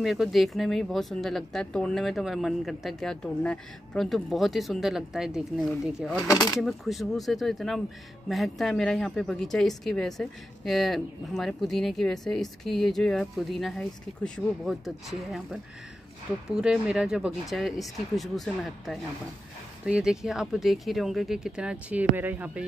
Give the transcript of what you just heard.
मेरे को देखने में ही बहुत सुंदर लगता है, तोड़ने में तो मेरा मन करता है क्या तोड़ना है, परंतु बहुत ही सुंदर लगता है देखने में। देखिए, और बगीचे में खुशबू से तो इतना महकता है मेरा यहाँ पे बगीचा, इसकी वजह से, हमारे पुदीने की वजह से, इसकी ये जो है पुदीना है, इसकी खुशबू बहुत अच्छी है यहाँ पर। तो पूरे मेरा जो बगीचा है इसकी खुशबू से महकता है यहाँ पर। तो ये देखिए, आप देख ही रहे होंगे कि कितना अच्छी है मेरा यहाँ पे।